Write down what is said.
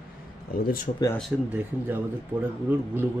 আমাদের শপে আসেন, দেখেন যে আমাদের প্রোডাক্টগুলোর গুণগত।